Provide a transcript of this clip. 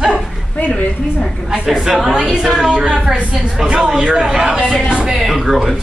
Wait a minute, these aren't gonna I kept telling him, like, he's not old enough for a Sinspain. No, Well, it says a year and a half. He's gonna love a Sinspain. He'll grow into.